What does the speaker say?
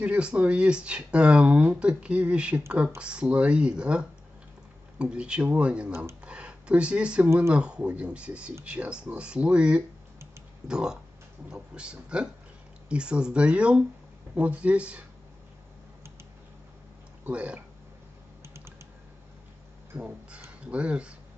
Интересного есть такие вещи, как слои, да? Для чего они нам? То есть, если мы находимся сейчас на слое 2, допустим, да? И создаем вот здесь layer. Вот, layer.